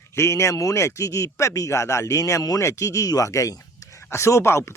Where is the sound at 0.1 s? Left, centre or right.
Left.